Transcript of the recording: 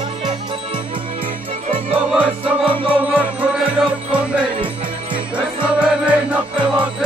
Dova sam Marko Nedopko meni, Vesele me napeva.